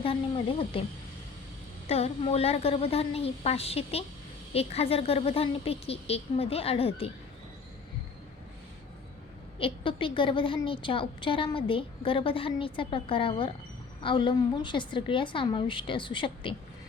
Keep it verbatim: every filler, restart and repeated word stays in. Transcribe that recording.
गर्भधारणेमध्ये होते. तर मोलार गर्भधारणा ही पाचशे ते एक हजार गर्भधारणेपैकी एकमध्ये आढळते. एक्टोपिक गर्भधारणेच्या उपचारामध्ये गर्भधारणेच्या प्रकारावर अवलंबून शस्त्रक्रिया समाविष्ट असू शकते.